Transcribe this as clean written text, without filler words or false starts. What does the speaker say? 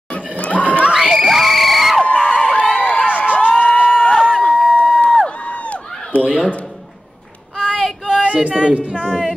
Pojat. Aikuinen Eikö täällä yhtään poikia?